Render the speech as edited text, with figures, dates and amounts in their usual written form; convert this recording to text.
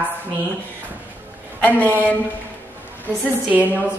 Ask me. And then this is Daniel's